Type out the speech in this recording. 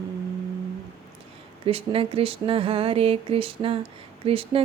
Krishna Krishna Hare Krishna Krishna.